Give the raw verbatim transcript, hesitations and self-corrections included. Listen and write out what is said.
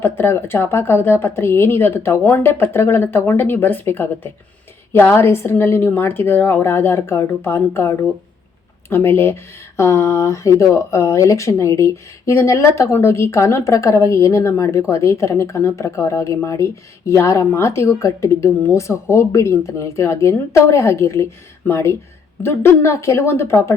ಪತ್ರ, ಚಾಪಾ ಕಾಗದ ಪತ್ರ ಏನಿದೆ ಅದು ತಗೊಂಡೇ, ಪತ್ರಗಳನ್ನು ತಗೊಂಡೇ ನೀವು ಬರೆಸ್ಬೇಕಾಗುತ್ತೆ. ಯಾರ ಹೆಸರಿನಲ್ಲಿ ನೀವು ಮಾಡ್ತಿದ್ದಾರೋ ಅವರ ಆಧಾರ್ card, PAN card, ಆಮೇಲೆ ಇದು election I D, ಇದನ್ನೆಲ್ಲ ತಗೊಂಡೋಗಿ ಕಾನೂನು ಪ್ರಕಾರವಾಗಿ ಏನನ್ನು ಮಾಡಬೇಕು ಅದೇ ಥರನೇ ಕಾನೂನು ಪ್ರಕಾರವಾಗಿ ಮಾಡಿ. ಯಾರ ಮಾತಿಗೂ ಕಟ್ಟು ಬಿದ್ದು ಮೋಸ ಹೋಗಬೇಡಿ ಅಂತಲೇ ಹೇಳ್ತೀನಿ. ಅದೆಂಥವರೇ ಆಗಿರಲಿ ಮಾಡಿ. ದುಡ್ಡನ್ನು ಕೆಲವೊಂದು ಪ್ರಾಪರ್ಟಿ.